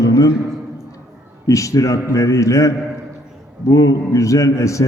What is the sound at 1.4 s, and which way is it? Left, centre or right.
A man's voice, left.